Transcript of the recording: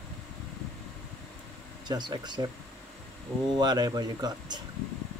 Just accept whatever you got.